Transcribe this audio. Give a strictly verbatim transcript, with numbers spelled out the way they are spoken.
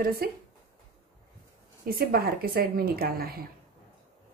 तरह से इसे बाहर के साइड में निकालना है।